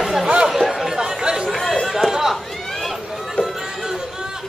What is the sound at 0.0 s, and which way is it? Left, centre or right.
Chatter, centre.